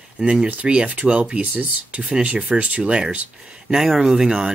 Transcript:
And then your 3 F2L pieces to finish your first two layers. Now you are moving on.